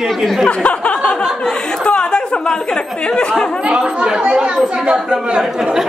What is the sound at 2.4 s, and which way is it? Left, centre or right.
Speech, left.